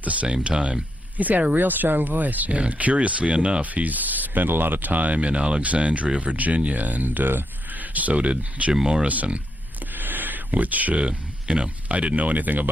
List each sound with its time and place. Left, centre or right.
0.0 s speech: right
8.7 s speech: centre
9.0 s speech: right